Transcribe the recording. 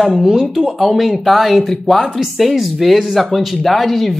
Muito aumentar entre 4 e 6 vezes a quantidade de